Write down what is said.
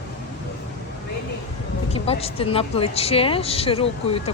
Такі, бачите, на плече з широкою.